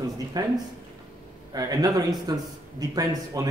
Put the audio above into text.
Depends. Another instance depends on.